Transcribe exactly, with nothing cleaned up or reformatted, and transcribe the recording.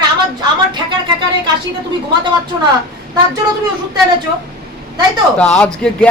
আমার আমার খ্যাকার খ্যাকারে কাশিতে তুমি ঘুমাতে পারছো না, তার জন্য তুমি ওষুধটা এনেছো, তাই তো? তা আজকে।